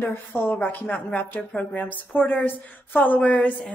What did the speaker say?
Wonderful Rocky Mountain Raptor Program supporters, followers,